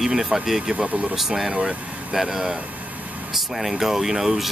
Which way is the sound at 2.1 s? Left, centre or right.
Centre.